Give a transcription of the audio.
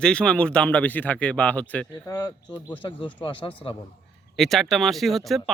যেই সময় মোষ দামটা বেশি থাকে বা হচ্ছে? এটা চৈত, বৈশাখ, জ্যৈষ্ঠ, আষাঢ়, শ্রাবণ, এই চারটা মাসই হচ্ছে।